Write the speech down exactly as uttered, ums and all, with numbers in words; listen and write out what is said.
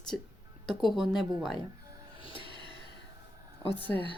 Такого не буває. Оце.